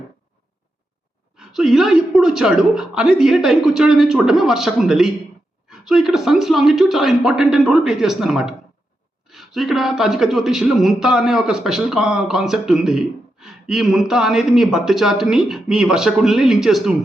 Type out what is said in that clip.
So ఇలా ఎప్పుడు వచ్చాడు అనేది, ఏ టైంకి వచ్చాడు అనేది చూడడమే వర్షకుండలి. సో ఇక్కడ సన్స్ లాంగిట్యూడ్ చాలా important and role play చేస్తుంది అనమాట. సో ఇక్కడ తాజిక జ్యోతిషంలో ముంతా అనే ఒక స్పెషల్ కాన్సెప్ట్ ఉంది. ఈ ముంతా అనేది మీ బర్త్ చార్ట్ని మీ వర్షకుండలిని లింక్ చేస్తూ ఉంటుంది.